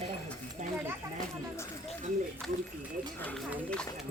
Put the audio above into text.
Sandwich, Maggi, omelette, bhurji, veg thali, non veg.